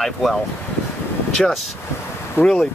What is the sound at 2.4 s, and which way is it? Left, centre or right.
Speech, left.